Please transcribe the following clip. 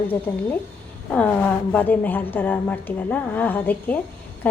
ಜೊತೆಯಲ್ಲಿ ಬಾದಾಮಿ ಹಾಲು ಥರ ಮಾಡ್ತೀವಲ್ಲ, ಆ ಹದಕ್ಕೆ.